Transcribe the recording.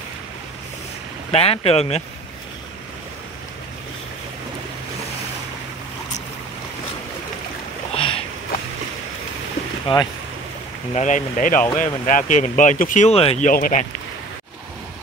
Đá trơn nữa. Rồi mình ở đây mình để đồ cái mình ra kia mình bơi chút xíu rồi vô các bạn.